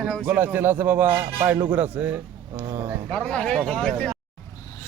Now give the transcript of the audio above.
গলায় চেন আছে বাবা, পায়ে নগুর আছে।